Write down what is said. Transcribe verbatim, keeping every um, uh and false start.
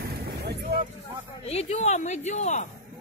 Идем, идем.